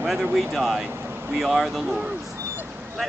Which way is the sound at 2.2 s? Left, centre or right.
Right.